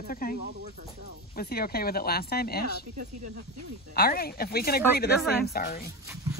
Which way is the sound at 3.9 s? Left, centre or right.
Left.